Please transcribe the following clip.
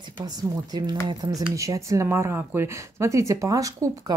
Посмотрим на этом замечательном оракуле. Смотрите, паж кубков.